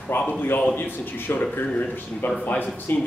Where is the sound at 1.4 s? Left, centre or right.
Left.